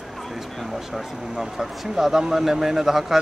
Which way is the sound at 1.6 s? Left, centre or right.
Centre.